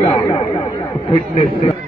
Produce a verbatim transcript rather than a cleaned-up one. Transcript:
Fitness.